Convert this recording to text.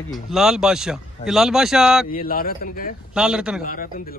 लाल बादशाह, ये लाल बादशाह, ये लाल रतन का है। लाल रतन का। लाल रतन।